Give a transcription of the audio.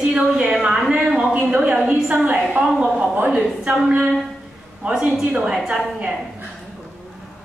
至到夜晚呢，我見到有醫生嚟幫個婆婆聯針呢，我先知道係真嘅。